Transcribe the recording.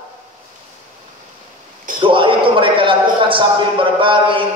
Doa itu mereka lakukan sambil berbaring.